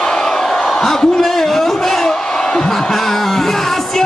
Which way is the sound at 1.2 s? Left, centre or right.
Centre.